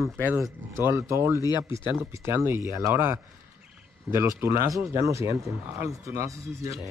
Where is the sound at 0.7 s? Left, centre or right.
Right.